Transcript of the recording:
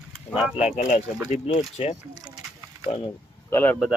અને આટલા કલર છે, બધી બ્લુ જ છે, પણ કલર બધા.